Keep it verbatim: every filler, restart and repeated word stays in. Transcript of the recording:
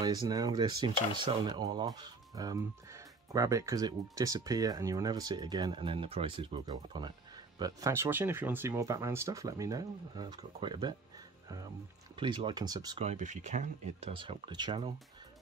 Now they seem to be selling it all off. Um, grab it because it will disappear and you'll never see it again, and then the prices will go up on it. But thanks for watching. If you want to see more Batman stuff, let me know. Uh, I've got quite a bit. Um, please like and subscribe if you can. It does help the channel.